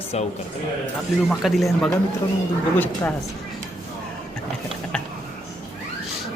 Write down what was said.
सर्व करतो. आपली जो माका दिले बघा मित्रांनो, तुम्ही बघू शकता.